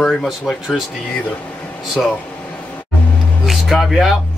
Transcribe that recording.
Very much electricity either. So this is Cobby out.